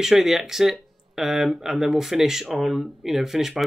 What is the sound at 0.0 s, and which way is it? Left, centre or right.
Speech, centre.